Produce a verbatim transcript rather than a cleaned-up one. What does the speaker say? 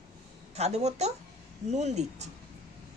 স্বাদ মতো নুন দিচ্ছি।